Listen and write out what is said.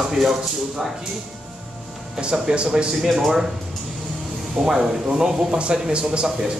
Material que você usar aqui, essa peça vai ser menor ou maior. Então eu não vou passar a dimensão dessa peça.